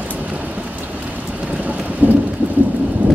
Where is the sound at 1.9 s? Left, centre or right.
Right.